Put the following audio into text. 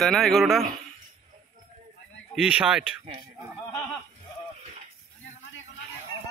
তাই না এই গরুটা? ই 60।